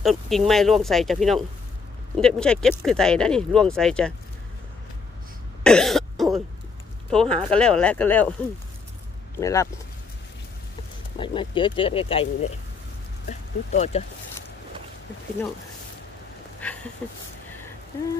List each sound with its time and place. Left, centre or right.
0.0 s speech: centre
5.6 s cough: centre
7.1 s speech: centre
9.4 s speech: centre
11.1 s speech: centre